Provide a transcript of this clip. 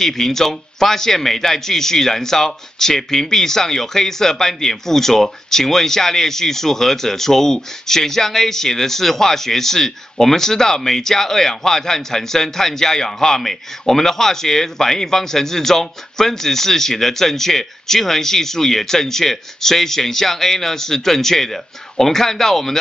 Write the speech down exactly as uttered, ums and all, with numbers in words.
瓶中，发现镁带继续燃烧，且瓶壁上有黑色斑点附着。请问下列叙述何者错误？选项 A 写的是化学式，我们知道镁加二氧化碳产生碳加氧化镁。我们的化学反应方程式中，分子式写的正确，均衡系数也正确，所以选项 A 呢是正确的。我们看到我们的。